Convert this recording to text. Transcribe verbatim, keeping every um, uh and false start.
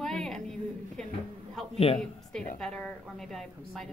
And you can help me Yeah. state it better, or maybe I might.